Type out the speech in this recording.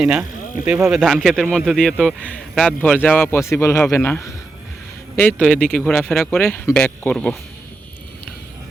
না, কিন্তু এভাবে ধান ক্ষেতের মধ্যে দিয়ে তো রাতভর যাওয়া পসিবল হবে না। এই তো এদিকে ঘোরাফেরা করে ব্যাক করব।